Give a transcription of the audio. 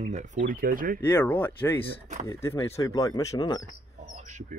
That 40 kg? Yeah, right, jeez. Yeah, definitely a two bloke mission, isn't it? Oh, should be.